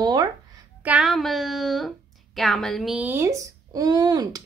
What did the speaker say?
Camel. Camel means ऊंट.